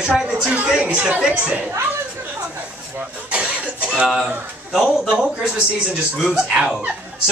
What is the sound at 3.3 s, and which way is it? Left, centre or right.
Cough, centre.